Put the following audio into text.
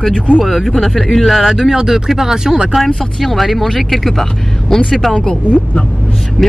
Du coup, vu qu'on a fait la demi-heure de préparation, on va quand même sortir, on va aller manger quelque part. On ne sait pas encore où. Non. Mais